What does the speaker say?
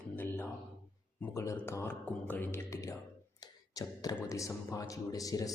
എന്നല്ല, മുഗളർക്കാർക്കും കഴിഞ്ഞിട്ടില്ല. ഛത്രപതി സംഭാജിയുടെ ശിരസ്.